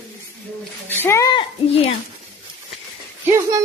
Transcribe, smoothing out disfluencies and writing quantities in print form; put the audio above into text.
Все є. Чесно.